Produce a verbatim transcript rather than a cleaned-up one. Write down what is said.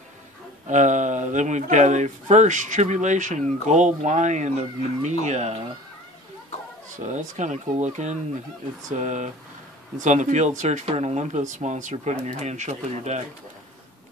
Uh, then we've got a First Tribulation Gold Lion of Nemea. So that's kind of cool looking. It's uh, it's on the field. Search for an Olympus monster. Put in your hand, shuffle your deck.